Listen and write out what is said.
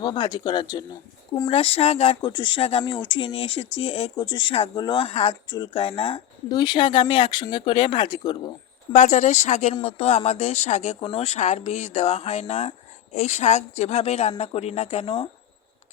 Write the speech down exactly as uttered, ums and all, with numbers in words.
ভাজি করার জন্য। কুমড়ার শাক আর কচুর শাক আমি উঠিয়ে নিয়ে এসেছি। এই কচুর শাকগুলো হাত চুলকায় না। দুই শাক আমি একসঙ্গে করে ভাজি করব। বাজারের শাকের মতো আমাদের শাকে কোনো সার বিষ দেওয়া হয় না। এই শাক যেভাবে রান্না করি না কেন।